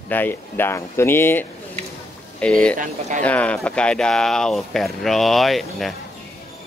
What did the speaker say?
ได้ด่างตัวนี้ ประกายดาว800นะ